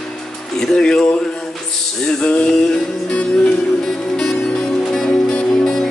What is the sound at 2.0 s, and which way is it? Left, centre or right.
Music, centre.